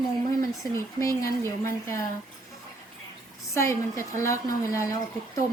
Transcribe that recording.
มุมให้มันสนิทไม่งั้นเดี๋ยวมันจะ ไส้มันจะทะลักเนาะเวลาเราเอาไปต้ม